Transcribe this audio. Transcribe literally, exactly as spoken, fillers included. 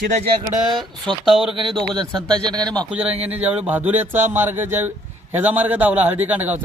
सीताच्याकडं स्वतःवर कधी दोघं जण संताजी आणि माखुजी यांनी ज्यावेळी भादुल्याचा मार्ग ज्या ह्याचा मार्ग धावला हळदी कांडगावचा.